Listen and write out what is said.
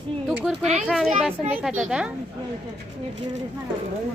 तू कुरकुरे खा, आम्ही बासुंदी खातात. हा.